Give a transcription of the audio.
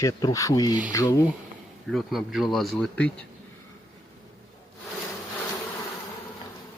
Ще трушу їй бджолу, льотна бджола злетить.